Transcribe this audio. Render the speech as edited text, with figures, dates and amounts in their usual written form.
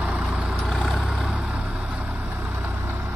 (no speech)